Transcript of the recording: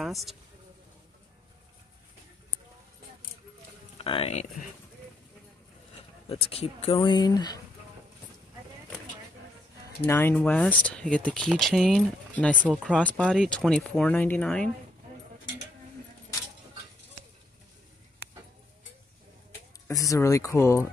Fast. All right, let's keep going. 9 West, you get the keychain, nice little crossbody, $24.99. This is a really cool